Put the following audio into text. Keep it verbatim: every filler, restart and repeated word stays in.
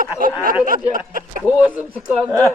Acıyı görünce boğazım tıkandı.